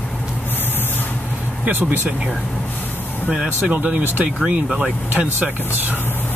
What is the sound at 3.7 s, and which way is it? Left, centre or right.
Speech, right.